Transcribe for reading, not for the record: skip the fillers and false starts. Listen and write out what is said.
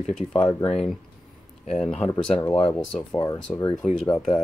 355 grain and 100% reliable so far, so very pleased about that.